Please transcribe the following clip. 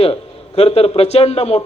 खरं तर प्रचंड मोठं.